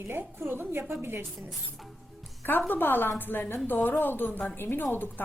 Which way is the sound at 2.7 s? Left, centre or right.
Left.